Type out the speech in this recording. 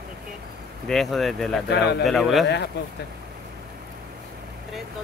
¿De qué? De eso, de la gruesa. Pues usted.